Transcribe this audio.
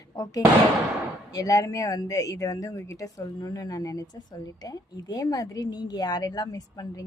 ஓகேங்க, எல்லாருமே வந்து இதை வந்து உங்ககிட்ட சொல்லணும்னு நான் நினச்சேன், சொல்லிட்டேன். இதே மாதிரி நீங்கள் யாரெல்லாம் மிஸ் பண்ணுறீங்க?